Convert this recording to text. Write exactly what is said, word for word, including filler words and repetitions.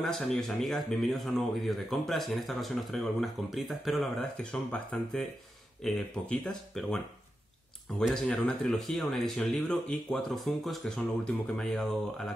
Buenas amigos y amigas, bienvenidos a un nuevo vídeo de compras y en esta ocasión os traigo algunas compritas, pero la verdad es que son bastante eh, poquitas, pero bueno. Os voy a enseñar una trilogía, una edición libro y cuatro Funkos, que son lo último que me ha llegado a la